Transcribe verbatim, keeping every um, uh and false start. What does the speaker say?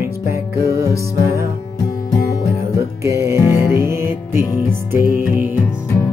Brings back a smile when I look at it these days.